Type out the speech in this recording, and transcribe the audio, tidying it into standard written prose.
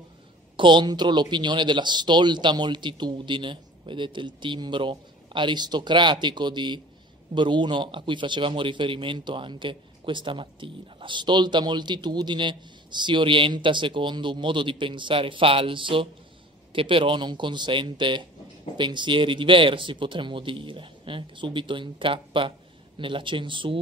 contro l'opinione della stolta moltitudine. Vedete il timbro aristocratico di Bruno a cui facevamo riferimento anche questa mattina. La stolta moltitudine si orienta secondo un modo di pensare falso che però non consente pensieri diversi, potremmo dire, che subito incappa nella censura.